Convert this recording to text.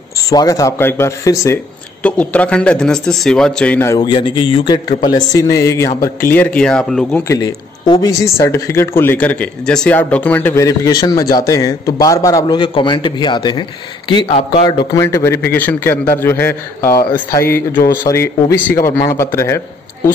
स्वागत है आपका एक बार फिर से। तो उत्तराखंड अधीनस्थ सेवा चयन आयोग यानी कि UKSSSC ने एक यहाँ पर क्लियर किया है आप लोगों के लिए ओबीसी सर्टिफिकेट को लेकर के। जैसे आप डॉक्यूमेंट वेरिफिकेशन में जाते हैं तो बार बार आप लोगों के कमेंट भी आते हैं कि आपका डॉक्यूमेंट वेरिफिकेशन के अंदर जो है स्थायी जो सॉरी ओबीसी का प्रमाण पत्र है।